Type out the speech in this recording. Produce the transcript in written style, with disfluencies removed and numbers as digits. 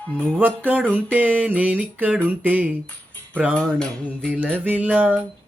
నువ్వక్కడుంటే నేనిక్కడుంటే ప్రాణం విలవిలా.